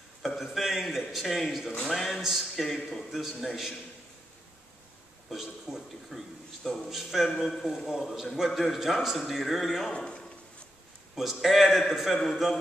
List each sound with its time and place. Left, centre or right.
0.4 s a man's voice: centre
5.3 s a sound: centre
6.9 s speech: centre
7.3 s a man's voice: centre
9.9 s a sound: centre
11.1 s a man's voice: centre